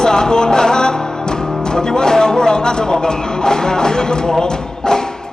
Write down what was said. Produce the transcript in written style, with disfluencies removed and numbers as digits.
สากลนะฮะ ผมคิดว่าแนวพวกเราน่าจะเหมาะกับงานนี้ครับผม